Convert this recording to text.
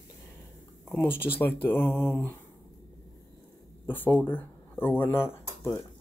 Almost just like the folder or whatnot, but.